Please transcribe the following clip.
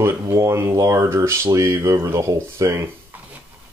Put one larger sleeve over the whole thing.